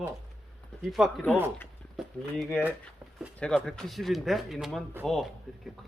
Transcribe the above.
뒷바퀴도 이게 제가 170인데 이놈은 더 이렇게.